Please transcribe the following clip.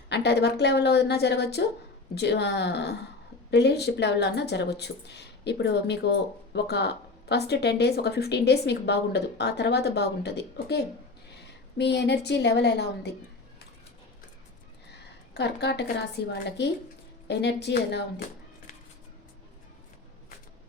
అంటే అది వర్క్ లెవెల్లో అయినా జరగచ్చు, రిలేషన్షిప్ లెవెల్లో అన్నా జరగచ్చు. ఇప్పుడు మీకు ఒక ఫస్ట్ 10 డేస్, ఒక 15 డేస్ మీకు బాగుండదు, ఆ తర్వాత బాగుంటుంది. ఓకే, మీ ఎనర్జీ లెవెల్ ఎలా ఉంది? కర్కాటక రాశి వాళ్ళకి ఎనర్జీ ఎలా ఉంది?